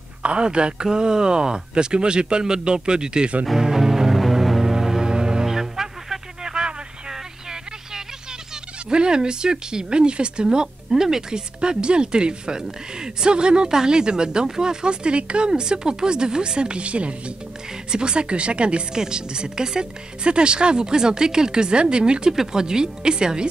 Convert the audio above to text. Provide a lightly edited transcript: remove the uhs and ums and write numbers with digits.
Ah d'accord. Parce que moi j'ai pas le mode d'emploi du téléphone. Je crois que vous faites une erreur, monsieur. Voilà un monsieur qui, manifestement, ne maîtrise pas bien le téléphone. Sans vraiment parler de mode d'emploi, France Télécom se propose de vous simplifier la vie. C'est pour ça que chacun des sketchs de cette cassette s'attachera à vous présenter quelques-uns des multiples produits et services.